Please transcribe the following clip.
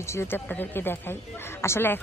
ভিডিওতে আপনাদেরকে দেখাই। আসলে।